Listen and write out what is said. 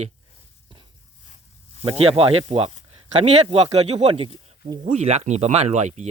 มาเทียบพ่อเฮ็ดปวกคันมีเฮ็ดปวกเกิดอยู่พ่นจะอุ้ยหลักนี่ประมาณ100 ปี